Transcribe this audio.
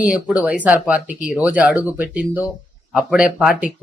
ఎప్పుడు వైఎస్ఆర్ పార్టీకి రోజా అడుగు పెట్టిందో అప్పుడే పార్టీ.